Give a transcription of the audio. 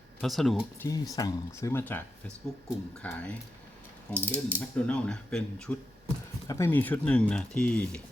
พัสดุที่สั่งซื้อมาจาก Facebook กลุ่มขาย ของเล่นแมคโดนัลล์นะ เป็นชุด แล้วไม่มีชุดหนึ่งนะที่